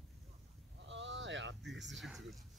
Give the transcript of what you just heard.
Аа яа гэсэн шиг зүгээр.